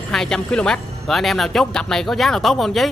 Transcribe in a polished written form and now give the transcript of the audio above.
200 km. Rồi anh em nào chốt cặp này có giá nào tốt không chứ?